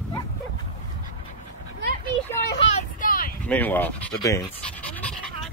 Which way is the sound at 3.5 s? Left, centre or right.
Centre.